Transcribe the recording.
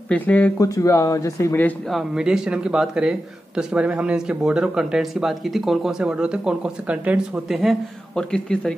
पिछले कुछ जैसे मीडियास्टिनम की बात करें तो इसके बारे में हमने इसके बॉर्डर और कंटेंट्स की बात की थी, कौन कौन से बॉर्डर होते हैं, कौन कौन से कंटेंट्स होते हैं और किस किस तरीके।